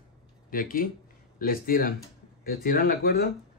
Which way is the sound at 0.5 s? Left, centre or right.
Left.